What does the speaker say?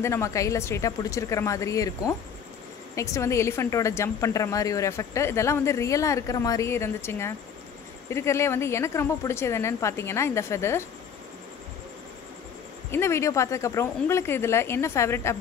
நம்ம கையில் ஸ்ட்ரெயிட்டாக பிடிச்சிருக்கிற மாதிரியே இருக்கும். நெக்ஸ்ட் வந்து எலிஃபெண்ட்டோட ஜம்ப் பண்ணுற மாதிரி ஒரு எஃபெக்ட். இதெல்லாம் வந்து ரியலாக இருக்கிற மாதிரியே இருந்துச்சுங்க. இருக்கிறதுலே வந்து எனக்கு ரொம்ப பிடிச்சது என்னன்னு பார்த்தீங்கன்னா இந்த ஃபெதர். இந்த வீடியோ பார்த்ததுக்கப்புறம் உங்களுக்கு இதில் என்ன ஃபேவரட்?